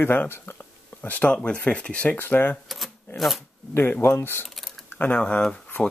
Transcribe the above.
Do that. I start with 56 there, and I do it once, I now have